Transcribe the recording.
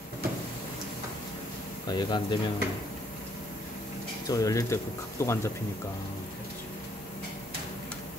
그러니까 얘가 안 되면 저 열릴 때 그 각도가 안 잡히니까.